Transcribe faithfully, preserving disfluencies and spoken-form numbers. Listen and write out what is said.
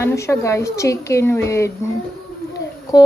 Ano siya, guys? Chicken with.